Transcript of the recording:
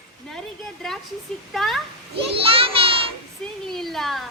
ನರಿಗೆ ದ್ರಾಕ್ಷಿ ಸಿಕ್ತಾ? ಸಿಗ್ಲಿಲ್ಲ.